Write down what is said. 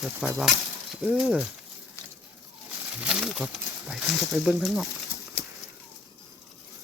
ค่อยๆ เบา เออ โอ้ ครับ ไป ไป ไปเบิ่งข้างนอก